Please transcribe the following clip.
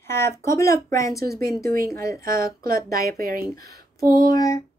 Have a couple of friends who's been doing a cloth diapering for